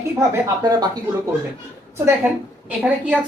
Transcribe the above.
একইভাবে আপনারা বাকিগুলো করবেন। তো দেখেন এখানে কি আছে?